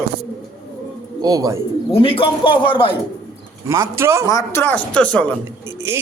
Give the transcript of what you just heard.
ও ভাই, ভূমিকম্প অফার ভাই। মাত্র? মাত্র 800 লন। এই।